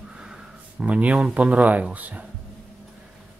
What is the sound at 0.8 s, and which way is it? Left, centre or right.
Speech, centre.